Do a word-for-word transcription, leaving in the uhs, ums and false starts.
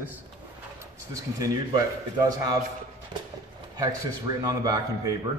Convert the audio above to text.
It's discontinued, but it does have Hexis written on the backing paper.